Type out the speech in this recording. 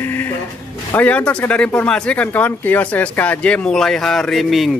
Oh ya, untuk sekedar informasi kan kawan, kios SKJ mulai hari Minggu.